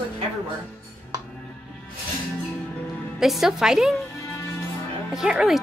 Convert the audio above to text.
Like everywhere. They still fighting? I can't really.